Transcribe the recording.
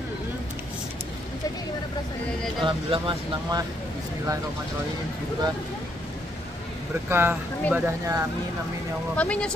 Alhamdulillah mah, senang mah. Bismillahirrahmanirrahim. Semoga berkah ibadahnya. Amin amin ya Allah. Mami.